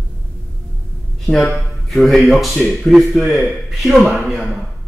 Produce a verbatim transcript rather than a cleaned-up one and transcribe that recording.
신약 교회 역시 그리스도의 피로 말미암아.